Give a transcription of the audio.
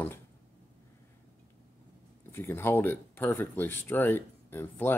If you can hold it perfectly straight and flat.